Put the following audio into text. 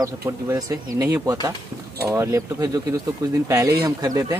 और सपोर्ट की वजह से ही नहीं हो पाता। और लैपटॉप है जो कि दोस्तों कुछ दिन पहले ही हम खरीदे थे।